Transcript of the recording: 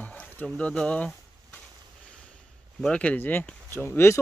좀 더 뭐라 해야 되지? 좀 왜소.